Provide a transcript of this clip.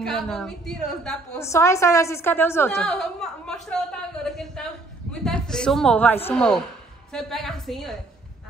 Acaba mentiroso da porra. Só esse exercício, cadê os outros? Não, vou mostrar outro agora, que ele tá muito fresco. Sumou, vai, sumou. Você pega assim, ó.